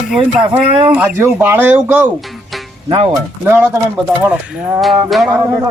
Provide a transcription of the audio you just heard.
જોઈને પાછો આવ્યો. આ જેવું ભાડે એવું કહું. ના હોય. લેવાડો, તમને બતાવો, હળો. ના. લેવાડો, હળો.